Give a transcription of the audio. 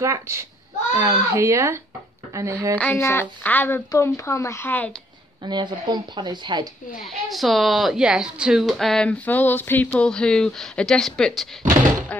Scratch down here, and he hurt himself. I have a bump on my head. And he has a bump on his head. Yeah. So, yeah, for all those people who are desperate to